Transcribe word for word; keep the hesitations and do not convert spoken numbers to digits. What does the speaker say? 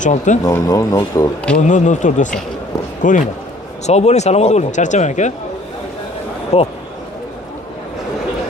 Olti nol nol nol to'rt. Nol nol nol to'rt do'stlar. Ko'ringlar. Sog' bo'ling, salomat bo'ling, charchamang aka. Xo'p.